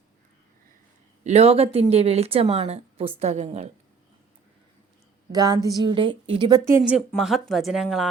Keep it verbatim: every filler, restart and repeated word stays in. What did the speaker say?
ലോകത്തിന്റെ വെളിച്ചമാണ് പുസ്തകങ്ങൾ. ഗാന്ധിജിയുടെ ഇരുപത്തിയഞ്ച് മഹത് വചനങ്ങളാണ്.